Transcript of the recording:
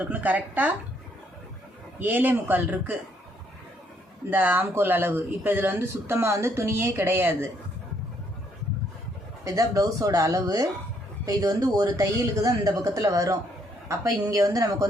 இருக்குன்னு கரெக்டாக 7.75 இருக்குது இந்த ஆம்கோல் அளவு. இப்போ இதில் வந்து சுத்தமாக வந்து துணியே கிடையாது. இதுதான் ப்ளவுஸோட அளவு. இப்போ இது வந்து ஒரு தையலுக்கு தான் இந்த பக்கத்தில் வரும். அப்போ இங்கே வந்து நமக்கு.